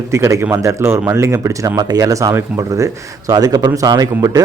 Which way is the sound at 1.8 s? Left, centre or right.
Right.